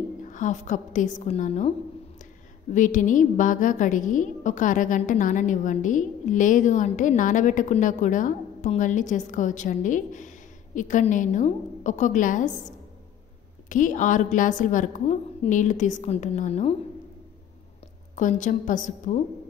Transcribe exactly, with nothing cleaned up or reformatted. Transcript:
Half cup తీసుకున్నాను. వీటిని బాగా కడిగి ఒక అరగంట నాననివ్వండి. లేదు అంటే నానబెట్టకుండా కూడా పొంగల్ని చేసుకోవచ్చండి. ఇక్కడ నేను ఒక గ్లాస్కి ఆరు గ్లాసుల వరకు నీళ్లు తీసుకుంటున్నాను. కొంచెం పసుపు.